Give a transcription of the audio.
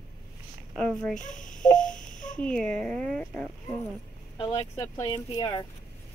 Over here. Oh, hold on. Alexa, play NPR.